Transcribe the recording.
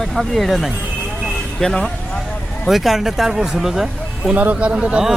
খাবি এটা নাই। কেন? ওই কারেন্টে তার পড়ছিল যে। ওনারও কারেন্টে তার।